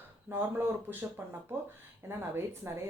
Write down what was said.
நார்மலாக ஒரு புஷ்அப் பண்ணப்போ, ஏன்னா நான் வெயிட்ஸ் நிறைய.